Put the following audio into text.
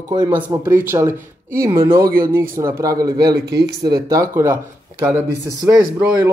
O kojima smo pričali i mnogi od njih su napravili velike x-eve, tako da kada bi se sve zbrojilo.